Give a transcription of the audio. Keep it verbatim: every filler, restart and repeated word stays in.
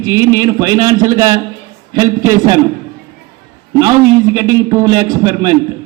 నేను ఫైనాన్షియల్గా హెల్ప్ చేశాను. Now he's getting two lakhs per month.